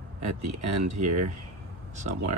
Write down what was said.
At the end here somewhere.